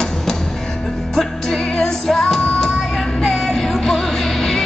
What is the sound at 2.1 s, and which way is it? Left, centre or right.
Music, centre.